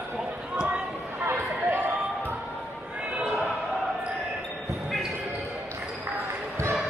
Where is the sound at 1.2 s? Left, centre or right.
Right.